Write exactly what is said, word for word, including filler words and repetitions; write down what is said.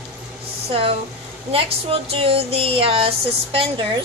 So next we'll do the uh, suspenders.